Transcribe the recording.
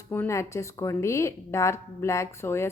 Spoon add చేసుకోండి. Dark black soya.